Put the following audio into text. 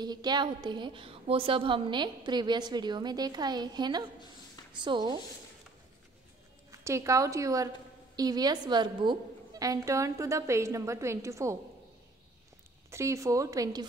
हैं, क्या होते हैं, वो सब हमने प्रीवियस वीडियो में देखा है ना। So take out your EVS workbook and turn to the page number 24, 3 4 24.